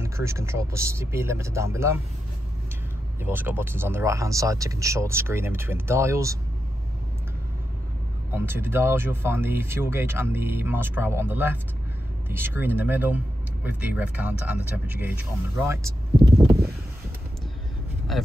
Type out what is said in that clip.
Cruise control plus speed limiter down below. You've also got buttons on the right hand side to control the screen in between the dials. Onto the dials, you'll find the fuel gauge and the miles per hour on the left, the screen in the middle with the rev counter and the temperature gauge on the right.